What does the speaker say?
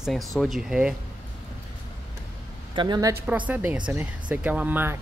Sensor de ré. Caminhonete de procedência, né? Você quer uma